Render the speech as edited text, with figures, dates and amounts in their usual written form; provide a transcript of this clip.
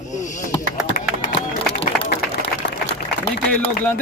नहीं, केईं लोक गलांदे।